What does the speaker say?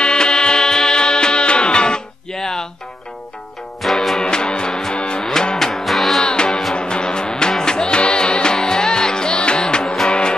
Yeah.